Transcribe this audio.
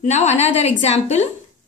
Now another example.